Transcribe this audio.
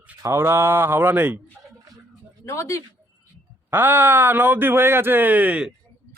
হাওড়া, হাওড়া নেই। নবদ্বীপ। হ্যাঁ, নবদ্বীপ হয়ে গেছে।